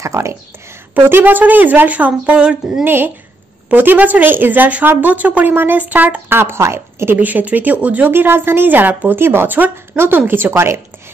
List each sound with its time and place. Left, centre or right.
0.0 s speech: right
0.9 s a woman's voice: right
2.8 s a woman's voice: right
7.2 s a woman's voice: right